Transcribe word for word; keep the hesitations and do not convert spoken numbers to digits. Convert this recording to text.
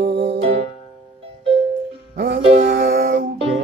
Ala.